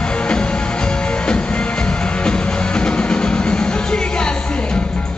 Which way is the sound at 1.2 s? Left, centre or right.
Centre.